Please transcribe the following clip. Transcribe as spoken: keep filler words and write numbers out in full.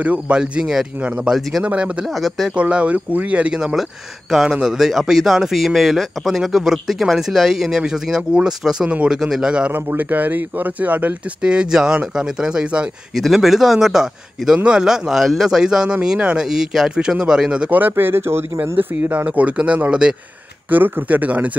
ഒരു ബൾജിങ് ആയിരിക്കും കാണുന്നത്. ബൾജിങ് എന്ന് പറയാൻ പറ്റില്ല, അകത്തേക്കുള്ള ഒരു കുഴിയായിരിക്കും നമ്മൾ കാണുന്നത്. അപ്പോൾ ഇതാണ് ഫീമെയിൽ. അപ്പോൾ നിങ്ങൾക്ക് വൃത്തിക്ക് മനസ്സിലായി എന്ന് ഞാൻ വിശ്വസിക്കുന്നു. ഞാൻ കൂടുതൽ സ്ട്രെസ് ഒന്നും കൊടുക്കുന്നില്ല, കാരണം പുള്ളിക്കാരി കുറച്ച് അഡൽട്ട് സ്റ്റേജ് ആണ്. കാരണം ഇത്രയും സൈസാ, ഇതിലും വലുതാകും കേട്ടോ, ഇതൊന്നുമല്ല, നല്ല സൈസാകുന്ന മീനാണ് ഈ ക്യാറ്റ് ഫിഷ് എന്ന് പറയുന്നത്. കുറേ പേര് ചോദിക്കും എന്ത് ഫീഡാണ് കൊടുക്കുന്നതെന്നുള്ളത്. കൃ കൃത്യമായിട്ട് കാണിച്ചു.